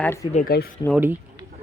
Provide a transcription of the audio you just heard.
ಇದೆ ಗೈಸ್, ನೋಡಿ.